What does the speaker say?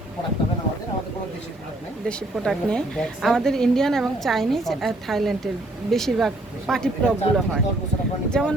Product পাবেন আমাদের। আমাদের কোনো দেশি প্রোডাক্ট নেই। দেশি প্রোডাক্ট নেই। আমাদের ইন্ডিয়ান এবং চাইনিজ, থাইল্যান্ডের বেশিরভাগ পার্টি ফ্রকগুলো হয়। 10 বছর আপনারা নিতে যেমন।